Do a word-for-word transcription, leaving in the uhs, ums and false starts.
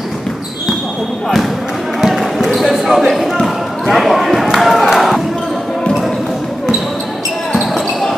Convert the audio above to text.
Jestem środek! Brawo!